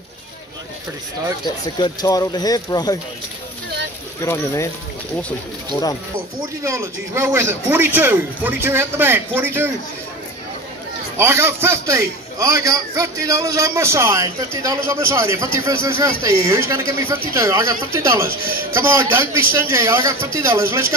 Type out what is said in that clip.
Pretty stoked. That's a good title to have, bro. Good on you, man. It's awesome. Well done. $40. He's well worth it. 42. 42 at the back. 42. I got 50. I got $50 on my side. $50 on my side here. 50, 50, 50. Who's going to give me 52? I got $50. Come on, don't be stingy. I got $50. Let's go.